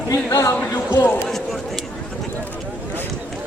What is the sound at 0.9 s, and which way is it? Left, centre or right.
Speech, left.